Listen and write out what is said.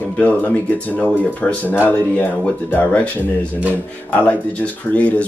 Build. Let me get to know where your personality at and what the direction is. And then I like to just create as